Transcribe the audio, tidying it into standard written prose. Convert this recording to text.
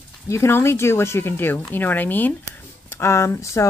You can only do what you can do. You know what I mean? So.